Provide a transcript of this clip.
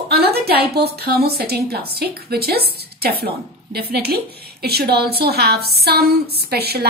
Another type of thermosetting plastic, which is Teflon. Definitely, it should also have some specialized.